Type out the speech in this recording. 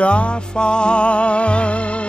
Are far.